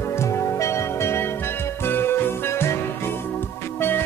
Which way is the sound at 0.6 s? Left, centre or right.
Left.